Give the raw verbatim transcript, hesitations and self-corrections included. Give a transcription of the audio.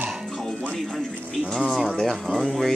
Call one eight hundred eight two zero. Oh, they're hungry.